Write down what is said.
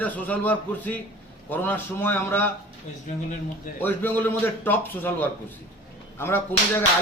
Social work করছি। করোনার সময় আমরা ওয়েস্ট বেঙ্গলের মধ্যে top social work করছি। আমরা কোনো জায়গায়।